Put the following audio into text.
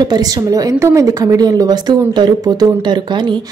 పరిశ్రమలో ఎంతో మంది కమెడియన్లు వస్తూ ఉంటారు, పోతూ ఉంటారు. కానీ